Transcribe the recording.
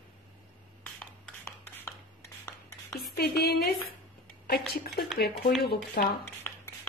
İstediğiniz açıklık ve koyulukta.